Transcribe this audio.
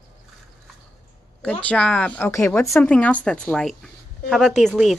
Good job. Okay, what's something else that's light? How about these leaves?